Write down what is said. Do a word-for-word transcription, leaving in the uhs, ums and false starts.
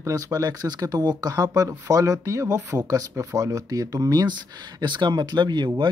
Principal axis के, तो वो कहाँ पर फॉल होती है, वो फोकस पे फॉल होती है। तो मीन्स इसका मतलब ये हुआ।